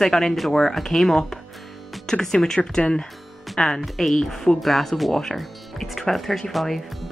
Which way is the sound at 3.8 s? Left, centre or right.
Centre.